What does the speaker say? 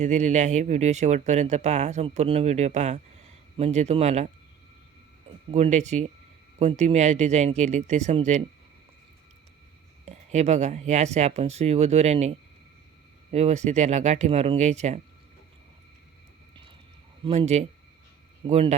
दिलेले आहे. व्हिडिओ शेवटपर्यंत पहा, संपूर्ण व्हिडिओ पहा, म्हणजे तुम्हाला गोंड्याची कोणती मी आज डिझाईन केली ते समजेल. हे बघा, हे असे आपण सुई व दोऱ्याने व्यवस्थित याला गाठी मारून घ्यायच्या, म्हणजे गोंडा.